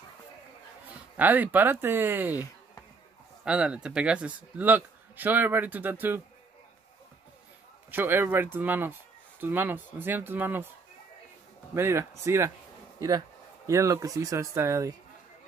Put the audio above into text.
Adi, párate. Ándale, te pegaste. Look, show everybody tu tattoo. Show everybody tus manos. Tus manos. Enseña tus manos. Ven, mira, sí, mira. Mira. Mira lo que se hizo esta Adi.